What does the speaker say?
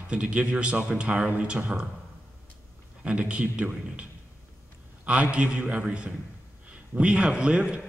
than to give yourself entirely to her and to keep doing it. I give you everything. We have lived.